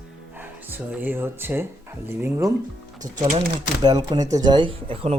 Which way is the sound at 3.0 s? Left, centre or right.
Right.